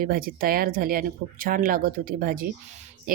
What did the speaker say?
भाजी तयार झाली आणि खूप छान लागत होती भाजी.